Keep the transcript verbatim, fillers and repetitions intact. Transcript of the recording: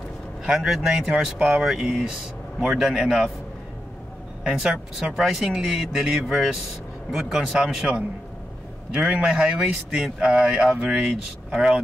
one hundred ninety horsepower is more than enough, and sur- surprisingly, it delivers good consumption. During my highway stint, I averaged around